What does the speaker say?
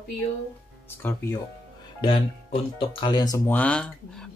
Scorpio. Scorpio. Dan untuk kalian semua,